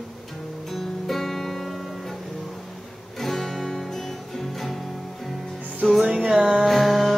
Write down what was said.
สวยงา